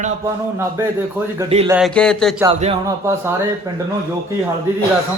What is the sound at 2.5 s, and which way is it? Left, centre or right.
A man's voice, right.